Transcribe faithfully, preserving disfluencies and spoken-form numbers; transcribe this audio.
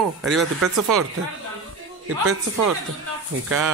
È arrivato il pezzo forte. Il pezzo forte. Un cazzo.